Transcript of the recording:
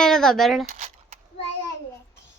ಏನದ ಬೆರಳು?